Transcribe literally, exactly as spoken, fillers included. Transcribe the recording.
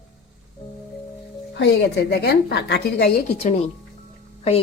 হয়ে গেছে, দেখেন কাঠির গায়ে কিছু নেই। হয়ে।